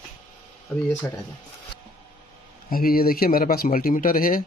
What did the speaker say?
अभी ये साइड आ जाए। अभी ये देखिए मेरे पास मल्टीमीटर है।